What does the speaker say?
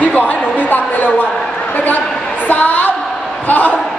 พี่ขอให้หนูมีตังค์ในเร็ววันนะครับ3,000